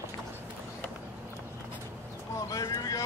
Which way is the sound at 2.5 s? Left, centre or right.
Left.